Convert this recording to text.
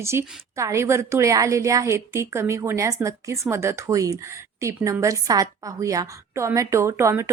जी काळी वर्तुळे आलेली आहेत ती कमी होण्यास नक्कीच मदत होईल. टीप नंबर 7 पाहूया. टोमॅटो.